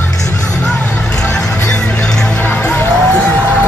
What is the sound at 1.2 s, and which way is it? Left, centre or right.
Music, centre.